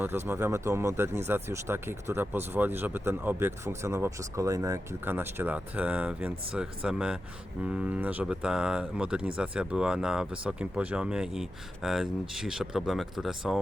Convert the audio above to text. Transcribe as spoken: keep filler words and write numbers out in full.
Rozmawiamy tu o modernizacji już takiej, która pozwoli, żeby ten obiekt funkcjonował przez kolejne kilkanaście lat, więc chcemy, żeby ta modernizacja była na wysokim poziomie i dzisiejsze problemy, które są,